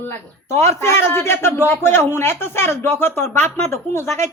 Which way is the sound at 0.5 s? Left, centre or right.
Left.